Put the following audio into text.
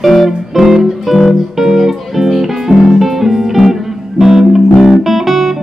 (no speech)